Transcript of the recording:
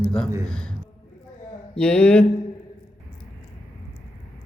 예. 예.